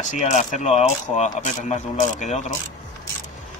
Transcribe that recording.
Así al hacerlo a ojo aprietas más de un lado que de otro.